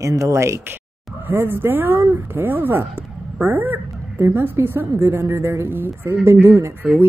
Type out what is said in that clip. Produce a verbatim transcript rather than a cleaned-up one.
in the lake. Heads down, tails up. There must be something good under there to eat. They've been doing it for weeks.